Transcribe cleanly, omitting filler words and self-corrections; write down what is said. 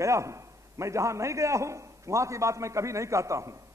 गया हूं। मैं जहां नहीं गया हूं वहां की बात मैं कभी नहीं कहता हूं।